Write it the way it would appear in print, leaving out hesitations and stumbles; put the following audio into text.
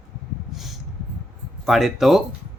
Padi tu.